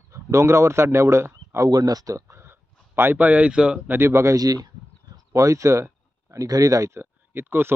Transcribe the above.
डोंगरावर चढणं एवढं अवघड नसतं. पायी पायी यायचं, नदी बघायची, पोहायचं आणि घरी जायचं, इतकं.